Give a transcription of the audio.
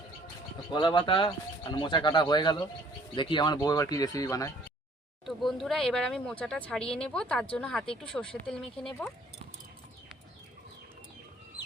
তো কলা পাতা আর মোচা কাটা হয়ে গেল, দেখি আমার বউ এবার কি রেসিপি বানায়। তো বন্ধুরা, এবার আমি মোচাটা ছাড়িয়ে নেব, তার জন্য হাতে একটু সর্ষের তেল মেখে নেব।